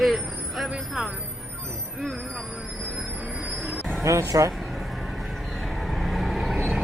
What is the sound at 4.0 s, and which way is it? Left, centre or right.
Speech, right.